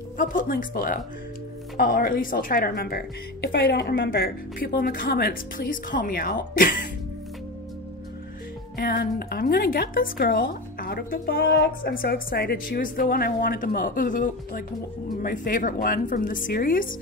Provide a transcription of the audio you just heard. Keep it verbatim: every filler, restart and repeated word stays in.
I'll put links below, or at least I'll try to remember. If I don't remember, people in the comments, please call me out. And I'm gonna get this girl out of the box. I'm so excited. She was the one I wanted the most, like my favorite one from the series.